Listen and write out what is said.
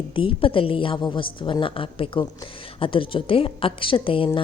ದೀಪದಲ್ಲಿ ಯಾವ ವಸ್ತುವನ್ನು ಹಾಕಬೇಕು, ಅದ್ರ ಜೊತೆ ಅಕ್ಷತೆಯನ್ನು.